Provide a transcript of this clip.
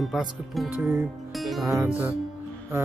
Basketball team, and.